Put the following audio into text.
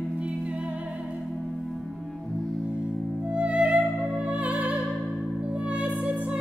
Der Herr lässet.